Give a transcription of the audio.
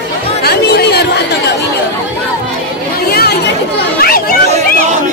Kami ini harus atau kami ini.